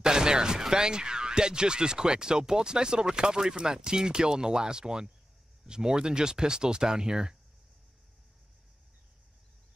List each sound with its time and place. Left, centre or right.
0.0 s speech: centre